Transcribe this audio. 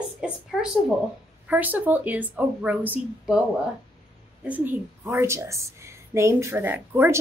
This is Percival. Percival is a rosy boa. Isn't he gorgeous? Named for that gorgeous.